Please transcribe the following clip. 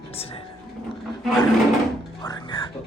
മനസ്സിലായില്ല. ഉറങ്ങ.